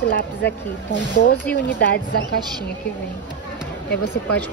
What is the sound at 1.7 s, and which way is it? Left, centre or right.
Speech, left.